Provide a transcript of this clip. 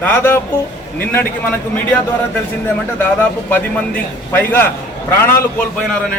దాదాపు నిన్నటికి మనకు మీడియా ద్వారా తెలిసిందేమంటే దాదాపు 10 మంది పైగా ప్రాణాలు కోల్పోయినారనే.